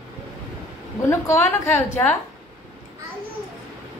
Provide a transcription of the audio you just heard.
ଗୁନୁ, କଣ ଖାଉଛ?